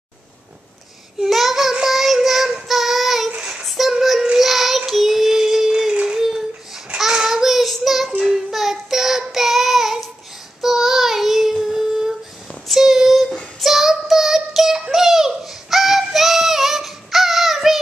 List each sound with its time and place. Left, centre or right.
1.2 s child singing: centre
3.3 s child singing: right
3.6 s child singing: centre
5.7 s a sound: centre
7.0 s child singing: centre
12.4 s child singing: centre
12.8 s child singing: centre